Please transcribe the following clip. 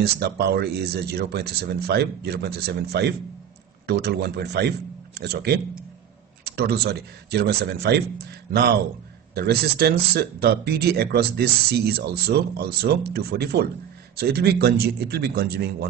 The power is 0.375, 0.375, total 1.5. It's okay. Total, sorry, 0.75. Now the resistance, the PD across this C is also 240 volt. So it will be consuming.